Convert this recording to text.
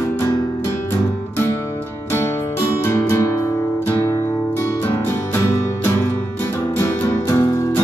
(no speech)